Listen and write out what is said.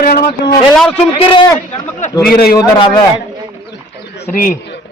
ಎಲ್ಲಾರು ಸುಮ್ಕಿರಿ. ವೀರ ಯೋಧರಾದ ಶ್ರೀ.